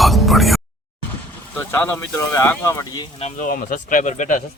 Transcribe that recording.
તો ચાલો મિત્રો, હવે હાંકવા માંડીએ. અને આમ જો, આમાં સબસ્ક્રાઈબર બેઠા.